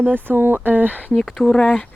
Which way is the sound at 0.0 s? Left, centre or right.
Right.